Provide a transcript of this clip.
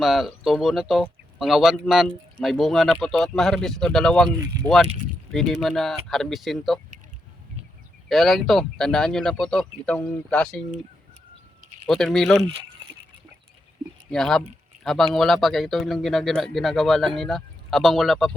Matubo na to. Mga 1 month, may bunga na po to at ma-harvest to 2 buwan. Pwede mo na harvestin to. Kaya lang ito, tandaan nyo lang po to, itong klaseng watermelon. Ya, habang wala pa, kaya ito lang ginagawa lang nila. Habang wala pa po.